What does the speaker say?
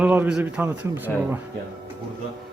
Buralar bize bir tanıtır mısın baba? Evet, yani burada.